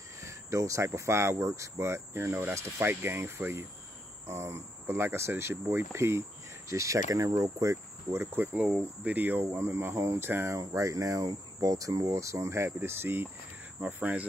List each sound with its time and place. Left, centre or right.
0.2 s speech: right
7.7 s cricket: right
8.5 s speech: centre
9.1 s speech: right
10.6 s speech: right; by 14.2 s centre